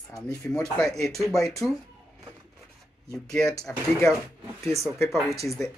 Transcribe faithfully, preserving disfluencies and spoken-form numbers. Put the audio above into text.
And if you multiply A two by two, you get a bigger piece of paper, which is the